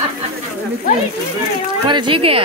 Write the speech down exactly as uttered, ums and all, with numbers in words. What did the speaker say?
What did you get? What did you get?